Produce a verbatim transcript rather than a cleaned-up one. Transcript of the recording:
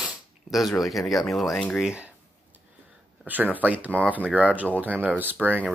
Those really kind of got me a little angry. I was trying to fight them off in the garage the whole time that I was spraying.